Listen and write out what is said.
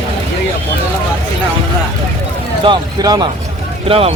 இதான் பிரானா. பிரானா.